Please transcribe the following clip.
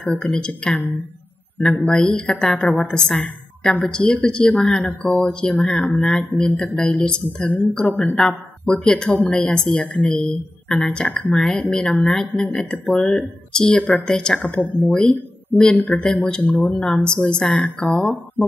ធ្វើពាណិជ្ជកម្ម និង3 កត្តាប្រវត្តិសាស្ត្រ។ កម្ពុជាគឺជាមហានគរជាមហាអំណាចមានទឹកដីលាតសន្ធឹងគ្របដណ្ដប់មួយភាគធំនៃអាស៊ីអាគ្នេយ៍។ អាណាចក្រខ្មែរមានអំណាចនិងឥទ្ធិពលជាប្រទេសចក្រភពមួយ មានប្រទេសមួយចំនួននាំសួយសារអាករមក